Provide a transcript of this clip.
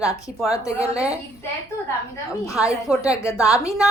রাখি পরাতে গেলে ভাই ফোঁটা দামি না।